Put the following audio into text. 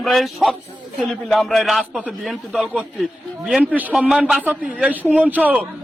আমরা এই সব ছেলেপিলে আমরা এই রাজপথে বিএনপি দল করছি, বিএনপির সম্মান বাঁচাতে এই সুমন সহ।